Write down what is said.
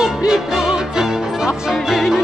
Dobrej pracy, zawsze.